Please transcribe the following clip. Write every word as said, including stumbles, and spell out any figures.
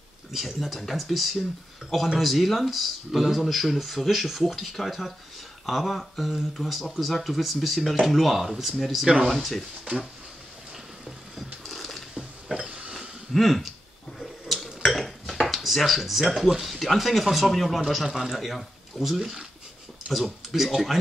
Mich erinnert ein ganz bisschen auch an Neuseeland, weil er so eine schöne frische Fruchtigkeit hat. Aber äh, du hast auch gesagt, du willst ein bisschen mehr Richtung Loire, du willst mehr diese Genau. Mineralität. Ja. Hm. Sehr schön, sehr pur. Die Anfänge von Sauvignon Blanc in Deutschland waren ja eher gruselig. Also bis auf